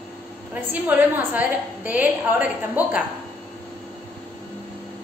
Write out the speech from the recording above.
Recién volvemos a saber de él ahora que está en Boca.